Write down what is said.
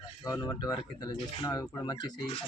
Government వారికి తెలియజేస్తున్నాం. అవి కూడా మంచి చేయించాలి.